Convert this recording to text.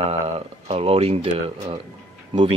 Loading the moving.